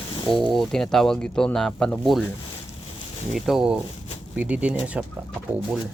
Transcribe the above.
O tinatawag ito na panubol. Ito, pwede din yan sa pakubol.